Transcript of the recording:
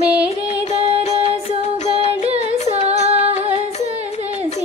ಮೆರೆದರಸುಗಳ ಸಾಹಸದ.